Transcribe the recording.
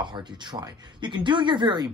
How hard you try. You can do your very